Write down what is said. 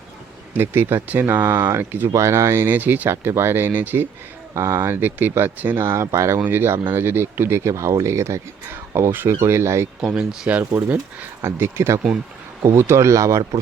দেখতেই পাচ্ছেন। আর কিছু পায়রা এনেছি, চারটে পায়রা এনেছি, আর দেখতেই পাচ্ছেন। আর পায়রাগুলো যদি আপনাদের যদি একটু দেখে ভালো লেগে থাকে, অবশ্যই করে like, comment, share করবেন। আর দেখতে থাকুন কবুতর লাভার।